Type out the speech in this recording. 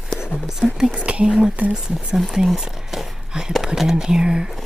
So some things came with this and some things I had put in here.